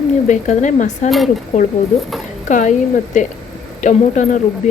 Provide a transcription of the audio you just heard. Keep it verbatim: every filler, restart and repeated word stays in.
ನೀವು ಬೇಕಾದರೆ ಮಸಾಲೆ ರುಬ್ಕೊಳ್ಬೋದು. ಕಾಯಿ ಮತ್ತು ಟೊಮೊಟೊನ ರುಬ್ಬಿ.